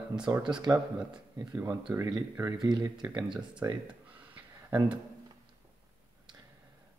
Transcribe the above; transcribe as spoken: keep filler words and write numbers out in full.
And Sorters Club, but if you want to really reveal it, you can just say it. And.